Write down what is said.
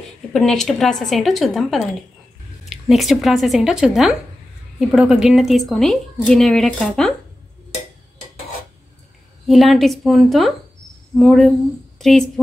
ఇప్పుడు next process ఏంటో చూద్దాం పదండి. నెక్స్ట్ ప్రాసెస్ ఏంటో చూద్దాం. ఇప్పుడు ఒక గిన్నె తీసుకొని గిన్నె వేడెక్కాక ఇలాంటి స్పూన్తో 3 స్పూన్.